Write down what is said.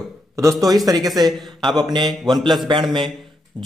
तो दोस्तों इस तरीके से आप अपने OnePlus band में